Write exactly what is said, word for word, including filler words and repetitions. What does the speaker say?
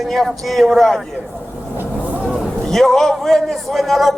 В Київраді. Його винесли на роботу.